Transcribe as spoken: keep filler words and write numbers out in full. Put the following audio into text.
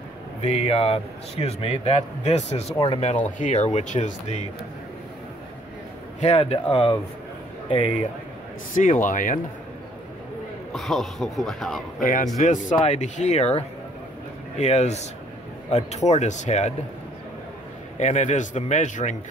The, uh, excuse me, that this is ornamental here, which is the head of a sea lion. Oh, wow. And this side here is a tortoise head, and it is the measuring